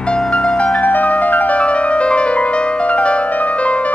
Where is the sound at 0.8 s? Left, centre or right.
Left.